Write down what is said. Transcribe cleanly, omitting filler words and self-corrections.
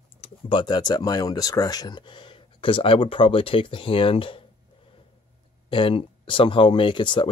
But that's at my own discretion, because I would probably take the hand and somehow make it so that